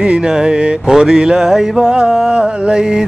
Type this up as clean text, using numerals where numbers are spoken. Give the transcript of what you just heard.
Hor Ilaahay baa.